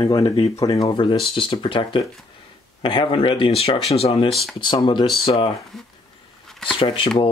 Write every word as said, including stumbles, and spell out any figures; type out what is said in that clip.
I'm going to be putting over this just to protect it. I haven't read the instructions on this, but some of this uh, stretchable